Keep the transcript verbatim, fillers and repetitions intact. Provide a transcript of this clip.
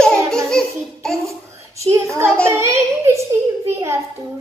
This is She is coming. She, we have to.